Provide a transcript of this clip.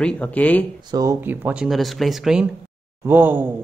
Okay, so keep watching the display screen. Whoa.